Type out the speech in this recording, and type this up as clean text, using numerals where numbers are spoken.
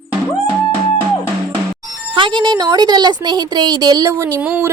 ಹಾಗೆಯೇ ನೋಡಿದ್ರಲ್ಲ ಸ್ನೇಹಿತರೆ, ಇದೆಲ್ಲವೂ ನಿಮ್ಮ.